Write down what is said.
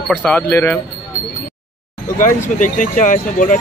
प्रसाद ले रहे हैं। तो गाइस इसमें देखते हैं क्या है। इसमें बोल रहा है।